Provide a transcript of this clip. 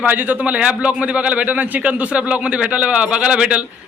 भाजीचं तुम्हाला ह्या ब्लॉकमध्ये बघायला भेटेल आणि चिकन दुसऱ्या ब्लॉकमध्ये बघायला भेटेल.